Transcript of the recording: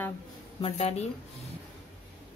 मत डालिए।